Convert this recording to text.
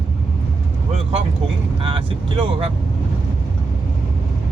อำเภอคลองขลุง50 กิโลครับ